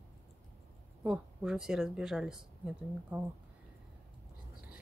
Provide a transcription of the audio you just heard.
О, уже все разбежались, нету никого.